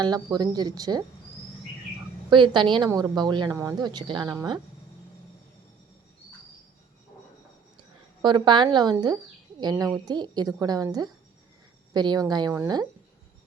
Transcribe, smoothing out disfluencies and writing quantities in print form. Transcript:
நல்லா பொரிஞ்சிருச்சு. இப்போ இது தனியாக நம்ம ஒரு பவுலில் நம்ம வந்து வச்சுக்கலாம். நம்ம ஒரு பேனில் வந்து எண்ணெய் ஊற்றி இது கூட வந்து பெரிய வெங்காயம் ஒன்று,